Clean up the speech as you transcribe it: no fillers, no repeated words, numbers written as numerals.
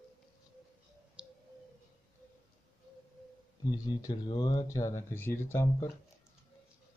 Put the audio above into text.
Die ziet er zo uit, ja, dan je ziet het amper.